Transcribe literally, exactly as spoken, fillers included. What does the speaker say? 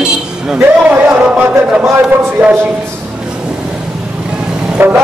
Da yawa yaran matan da mahaifansu ya shi.